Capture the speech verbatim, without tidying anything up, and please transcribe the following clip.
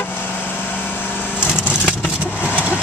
(no speech)